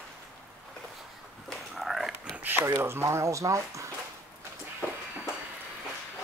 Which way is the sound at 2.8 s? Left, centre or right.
Right.